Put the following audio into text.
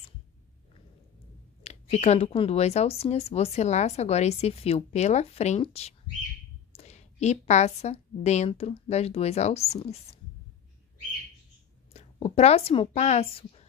Ficando com duas alcinhas, você laça agora esse fio pela frente e passa dentro das duas alcinhas. O próximo passo